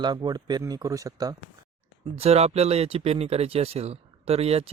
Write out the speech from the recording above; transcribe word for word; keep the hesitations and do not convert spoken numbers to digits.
लागवड पेरणी करू शकता. जर आपल्याला याची पेरणी करायची असेल तर याचे.